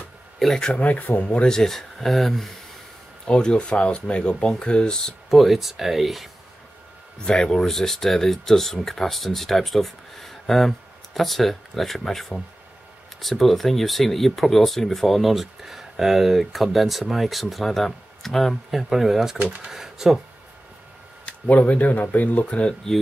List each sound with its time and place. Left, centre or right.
0.4 s speech: centre
0.7 s speech: left
1.4 s speech: centre
3.3 s speech: centre
5.3 s speech: centre
7.2 s speech: centre
19.3 s speech: right
19.7 s speech: centre
21.3 s speech: left